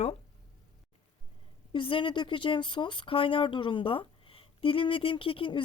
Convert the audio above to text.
Üzerine dökeceğim sos kaynar durumda. Dilimlediğim kekin